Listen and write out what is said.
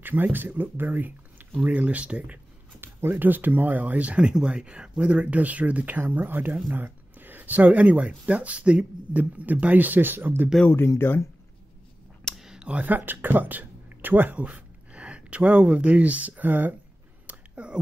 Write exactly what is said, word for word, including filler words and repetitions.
Which makes it look very realistic. Well, it does to my eyes anyway. Whether it does through the camera, I don't know. So anyway, that's the, the, the basis of the building done. I've had to cut twelve, twelve of these uh,